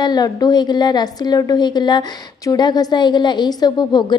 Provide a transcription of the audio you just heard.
ଲଡ଼ୁ ହେଇଗଲା, ରାଶି ଲଡ଼ୁ ହେଇଗଲା, ଚୁଡ଼ା ଘଷା ହେଇଗଲା, ଏଇସବୁ ଭୋଗ।